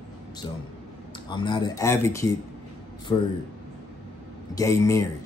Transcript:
So I'm not an advocate for gay marriage.